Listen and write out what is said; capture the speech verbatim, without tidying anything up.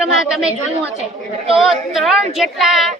તમે જોયું હશે તો ત્રણ જેટલા.